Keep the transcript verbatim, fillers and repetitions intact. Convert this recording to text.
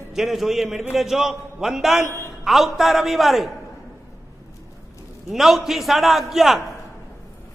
જેને જોઈએ મેળવી લેજો. વંદન. આવતા રવિવારે નવ થી સાડા અગિયાર.